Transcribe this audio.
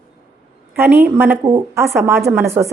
కానీ మనకు ఆ సమాజం, మన